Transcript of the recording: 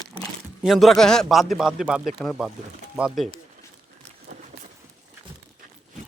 ইয়ান দূরা, হ্যাঁ, বাদ দে, বাদ দে, বাদ দে, এক্কানা বাদ দে, বাদ দে।